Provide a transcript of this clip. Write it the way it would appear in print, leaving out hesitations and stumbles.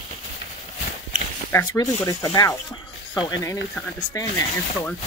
That's really what it's about. So, and they need to understand that. And so